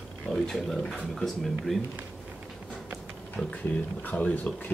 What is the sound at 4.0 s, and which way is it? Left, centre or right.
Speech, left.